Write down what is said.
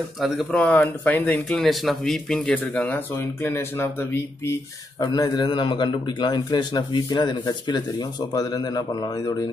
அதுக்கப்புறம் and find the inclination of விபின்னு கேட்டிருக்காங்க. So inclination of the VP அப்படின்னா இதுலேருந்து நம்ம கண்டுபிடிக்கலாம். இன்க்ளினேஷன் ஆஃப் விபினா அது எனக்கு ஹெச்பியில் தெரியும். ஸோ அப்போ அதுலேருந்து என்ன பண்ணலாம், இதோட.